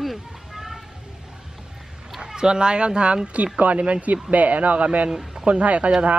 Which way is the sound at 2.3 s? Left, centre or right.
Centre.